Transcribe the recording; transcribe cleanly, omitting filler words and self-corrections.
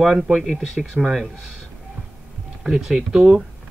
1.86 miles. Let's say 2.